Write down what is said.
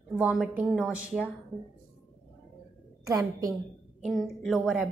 Vomiting, nausea, cramping in lower abdomen.